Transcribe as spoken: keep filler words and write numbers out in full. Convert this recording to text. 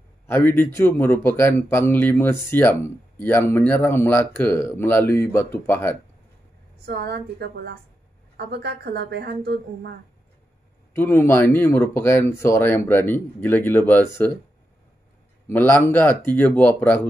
Hawi Dicu merupakan Panglima Siam yang menyerang Melaka melalui Batu Pahat. Soalan tiga belas. Apakah kelebihan Tun Umar? Tun Umar ini merupakan seorang yang berani, gila-gila bahasa, melanggar tiga buah perahu.